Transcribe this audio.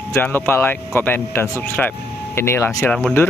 Jangan lupa like, komen, dan subscribe. Ini Langsiran Mundur.